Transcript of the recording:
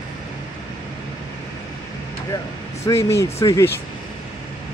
Yeah. 3 minutes, 3 fish.